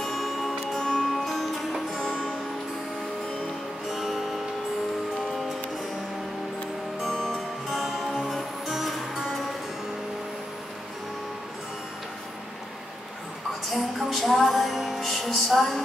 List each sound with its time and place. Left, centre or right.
0.2 s music: centre
0.7 s music: centre
1.1 s music: centre
3.9 s music: centre
7.0 s music: centre
7.7 s music: centre
13.7 s music: centre